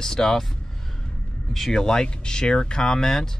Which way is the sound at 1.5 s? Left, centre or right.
Centre.